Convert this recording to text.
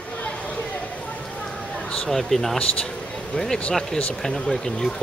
So I've been asked, where exactly is the Penywaun in Newport?